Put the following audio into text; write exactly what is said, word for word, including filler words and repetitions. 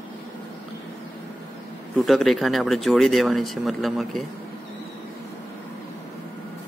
તૂટક રેખાને આપણે જોડી દેવાની છે, મતલબમાં કે.